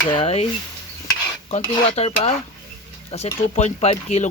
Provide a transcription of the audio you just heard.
Okay. Konting water pa. Kasi 2.5 kg.